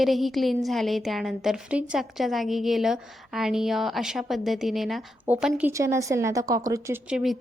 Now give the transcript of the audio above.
वगैरेही क्लीन झाले. त्यानंतर फ्रीज जागच्या जागी गेलं आणि अशा पद्धतीने ना ओपन किचन असेल ना तर कॉक्रोचेसची भीती.